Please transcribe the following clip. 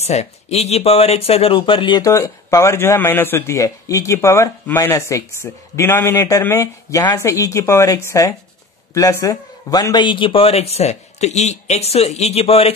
है, e की power x अगर ऊपर लिए तो पावर जो है माइनस होती है, e की power minus x. Denominator में यहाँ से e की पावर x है plus 1 by e की पावर x है, तो e की पावर x।